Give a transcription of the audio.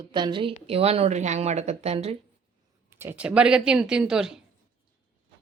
ತನ್ರಿ ಇವ ನೋಡ್ರಿ ಹ್ಯಾಂಗೆ ಮಾಡಕತ್ತಾನ್ರಿ. ಛೆ ಛೆ, ಬರ್ಗ ತಿನ್ ತಿಂತೋರಿ.